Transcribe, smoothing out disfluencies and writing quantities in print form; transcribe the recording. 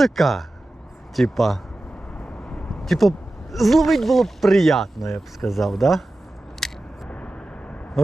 Така. Типа, зловить було б приятно, я б сказав, да?